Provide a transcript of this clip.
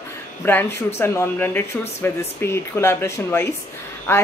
Brand shoots and non-branded shoots, whether it's paid, collaboration wise. I